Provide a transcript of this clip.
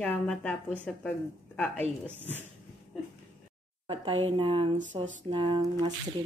Siya matapos sa pag-aayos. Tayo ng sauce ng mushroom.